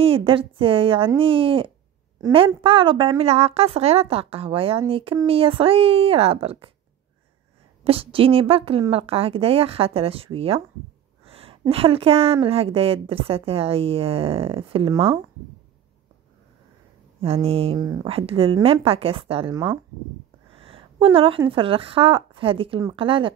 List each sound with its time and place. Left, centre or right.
0.0 s a woman's voice: right
7.8 s a woman's voice: right
17.2 s a woman's voice: right
20.5 s a sound: right
21.5 s a woman's voice: right